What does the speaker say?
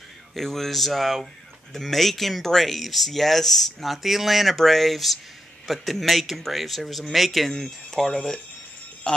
It was the Macon Braves. Yes, not the Atlanta Braves, but the Macon Braves. There was a Macon part of it.